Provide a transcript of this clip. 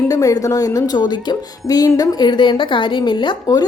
വീണ്ടും എഴുതണോ എന്നും ചോദിക്കും. വീണ്ടും എഴുതേണ്ട കാര്യമില്ല. ഒരു